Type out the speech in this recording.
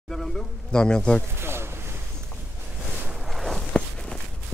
Damian był? Damian, tak.